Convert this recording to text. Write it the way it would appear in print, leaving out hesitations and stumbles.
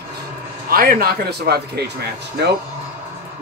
I am not going to survive the cage match. Nope.